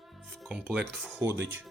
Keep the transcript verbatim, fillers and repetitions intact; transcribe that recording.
В комплект входить.